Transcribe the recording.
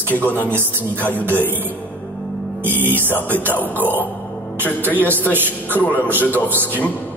Namiestnika Judei i zapytał go: Czy ty jesteś królem żydowskim?